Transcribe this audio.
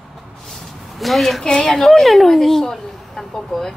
No, y es que ella no es de sol tampoco, ¿eh?